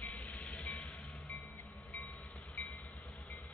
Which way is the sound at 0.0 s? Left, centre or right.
Left.